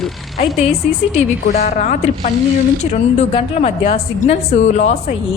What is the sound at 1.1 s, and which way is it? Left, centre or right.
A woman's voice, left.